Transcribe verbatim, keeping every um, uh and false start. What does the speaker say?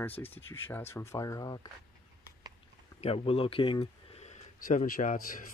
sixty-two shots from Firehawk. Got Willow King, seven shots.